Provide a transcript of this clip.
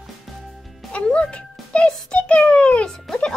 And look, there's stickers! Look at